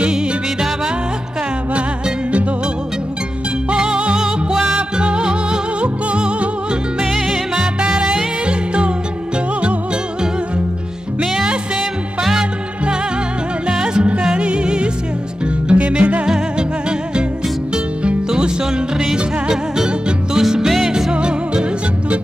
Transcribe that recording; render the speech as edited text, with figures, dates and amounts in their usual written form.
Mi vida va acabando, poco a poco me matará el dolor. Me hacen falta las caricias que me dabas, tu sonrisa, tus besos, tu